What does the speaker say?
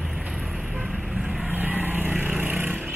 (no speech)